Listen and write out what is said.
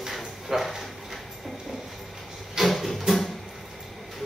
Bra.